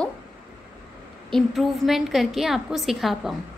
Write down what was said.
Improvement करके आपको सिखा पाऊँ।